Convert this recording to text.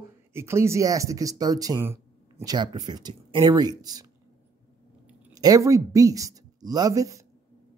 Ecclesiasticus 13 and chapter 15. And it reads, every beast loveth